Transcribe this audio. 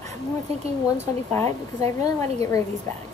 I'm more thinking 125 because I really want to get rid of these bags.